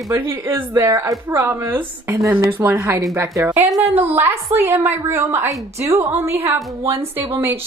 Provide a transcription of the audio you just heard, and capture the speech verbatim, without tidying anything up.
But he is there, I promise. And then there's one hiding back there. And then lastly in my room, I do only have one stablemate.